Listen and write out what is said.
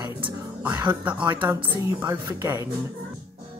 I hope that I don't see you both again.